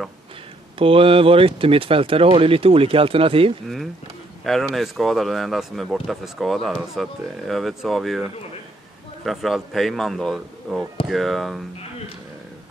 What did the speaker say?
På våra yttermittfältare har du lite olika alternativ. Mm. Aaron är ju skadad och den enda som är borta för skada. Så att i övrigt så har vi ju framförallt Peyman då och.